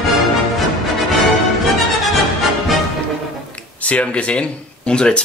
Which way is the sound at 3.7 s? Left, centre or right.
Left.